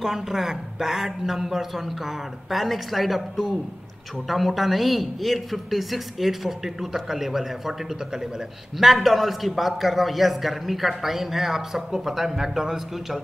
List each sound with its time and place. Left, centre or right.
0.0 s a man's voice: centre